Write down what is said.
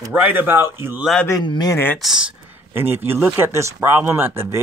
Right about 11 minutes. And if you look at this problem at the